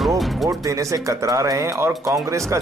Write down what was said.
लोग वोट देने से कतरा रहे हैं और कांग्रेस का।